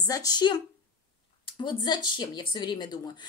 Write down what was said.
Зачем? Вот зачем, я все время думаю.